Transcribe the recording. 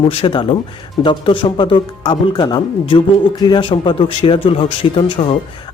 মুর্শেদ আলম, দপ্তর সম্পাদক আবুল কালাম, যুব ও ক্রীড়া সম্পাদক সিরাজুল হক শীতন সহ।